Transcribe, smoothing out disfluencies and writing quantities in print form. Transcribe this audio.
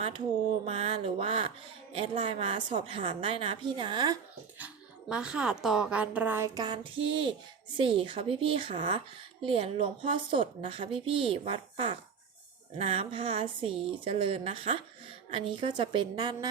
ารถโทรมาหรือว่า add ไลน์มาสอบถามได้นะพี่นะ มาค่ะต่อกันรายการที่ 4 ค่ะพี่ๆค่ะเหรียญหลวงพ่อสดนะคะพี่ๆวัดปากน้ำภาษีเจริญนะคะ อันนี้ก็จะเป็นด้านหน้า